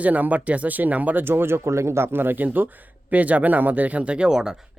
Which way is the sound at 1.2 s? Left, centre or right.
Right.